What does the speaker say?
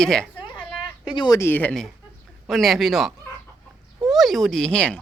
แท้ ก็อยู่ดีแท้นี่ เบิ่งแหน่พี่น้อง โอ้ย อยู่ดีแฮง